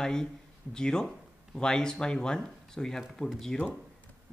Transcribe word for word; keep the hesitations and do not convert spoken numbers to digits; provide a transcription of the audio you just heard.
zero, y is my one, so you have to put zero.